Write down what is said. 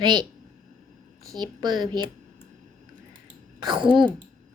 นี่ creeper เพชร คูม